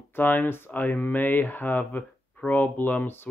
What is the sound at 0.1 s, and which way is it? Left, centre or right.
Speech, left.